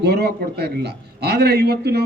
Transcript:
ಗೌರವ ಕೊಡ್ತಾ ಇರಲಿಲ್ಲ. ಆದರೆ ಇವತ್ತು ನಾವು.